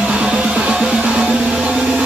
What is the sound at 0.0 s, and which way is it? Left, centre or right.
Music, right.